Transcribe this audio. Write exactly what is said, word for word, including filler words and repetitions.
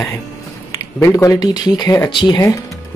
है। Build quality ठीक है, अच्छी है।